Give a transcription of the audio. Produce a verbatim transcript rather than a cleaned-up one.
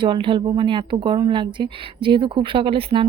জল ঢালবো, মানে এত গরম লাগছে। যেহেতু খুব সকালে স্নান।